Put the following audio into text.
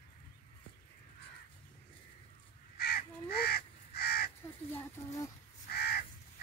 मामू छोटी।